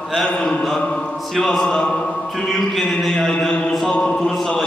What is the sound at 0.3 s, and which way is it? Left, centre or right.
Mantra, left.